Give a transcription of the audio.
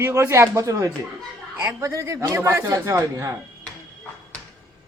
বিয়ে করেছি 1 বছর হয়েছে। এক বছরে যে বিয়ে এখনো বাচ্চা করেছে? কাচ্চা হয়নি। হ্যাঁ।